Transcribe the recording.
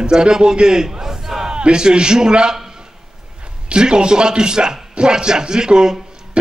Nzambi abonge. Mais ce jour-là, tu dis qu'on sera tous là. Poitia, tu dis que.